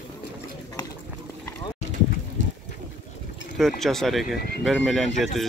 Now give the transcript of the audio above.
4 жасар екен, 1 миллион 700.